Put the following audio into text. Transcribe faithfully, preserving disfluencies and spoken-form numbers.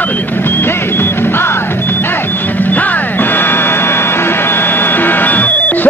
W D I X time.